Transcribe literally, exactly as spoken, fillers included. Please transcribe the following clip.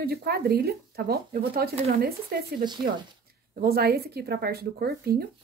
De quadrilha, tá bom? Eu vou estar utilizando esses tecidos aqui, olha. Eu vou usar esse aqui pra parte do corpinho.